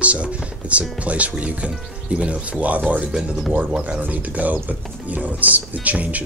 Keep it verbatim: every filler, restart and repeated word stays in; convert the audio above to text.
So it's a place where you can, even if, well, I've already been to the boardwalk, I don't need to go, but you know, it's it changes.